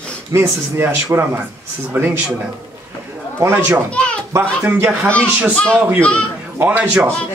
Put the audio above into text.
Men sizni yaxshi ko'raman, siz biling shuni. Onajon, baxtimga hamisha sog' yuring. Onajon.